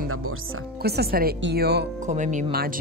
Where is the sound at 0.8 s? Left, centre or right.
Right.